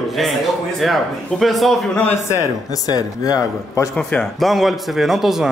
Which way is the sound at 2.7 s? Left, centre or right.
Left.